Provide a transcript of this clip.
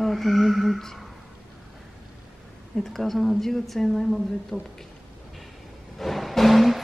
Не бути. Е така се надигат, все едно има две топки. Ама.